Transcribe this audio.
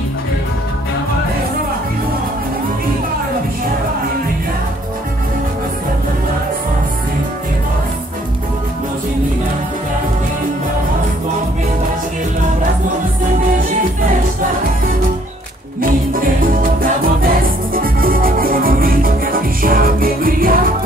(no speech)